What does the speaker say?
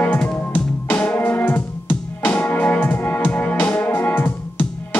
(no speech)